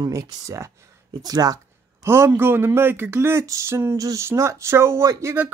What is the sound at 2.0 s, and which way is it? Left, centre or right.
Speech, right.